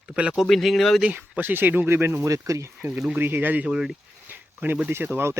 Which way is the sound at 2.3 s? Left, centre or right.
Right.